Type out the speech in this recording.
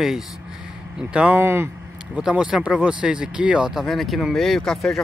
Mês. Então, eu vou estar mostrando para vocês aqui, ó, tá vendo aqui no meio, o café já